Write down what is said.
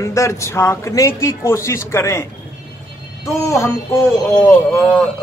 अंदर झांकने की कोशिश करें तो हमको।